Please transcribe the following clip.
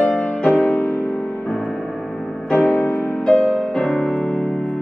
(no speech)